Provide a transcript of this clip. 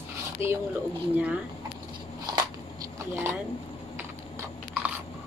Ito yung loob niya. Ayan.